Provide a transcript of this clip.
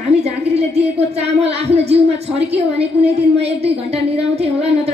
हामी झाँक्रीले दिएको चामल आफ्नो जिउमा छर्कियो भने कुनै दिन म 1-2 घन्टा निदाउँथेँ होला, नत्र।